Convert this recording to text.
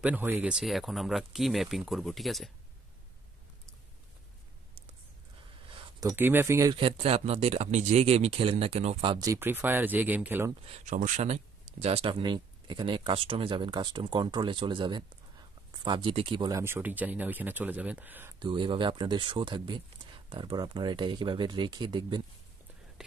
Open হয়ে গেছে। এখন আমরা কি ম্যাপিং করব, ঠিক আছে? তো কি ম্যাপিং এর ক্ষেত্রে আপনি যে গেমই খেলেন না কেন, PUBG, free fire, যে গেম খেলুন সমস্যা নাই, জাস্ট আপনি এখানে কাস্টমে যাবেন, কাস্টম কন্ট্রোলে চলে যাবেন। পাবজিতে কি বলে আমি সঠিক জানি না, ওইখানে চলে যাবেন। তো এভাবে আপনাদের শো থাকবে। তারপর আপনারা এটা একেভাবে রেখে দেখবেন।